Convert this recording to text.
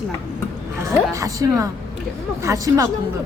다시마. 다시마 국물.